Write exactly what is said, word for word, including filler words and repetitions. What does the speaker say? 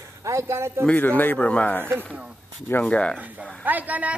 Meet a neighbor of mine, young guy.